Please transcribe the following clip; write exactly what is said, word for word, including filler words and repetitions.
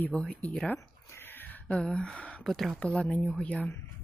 Іра. Е, Потрапила на нього я.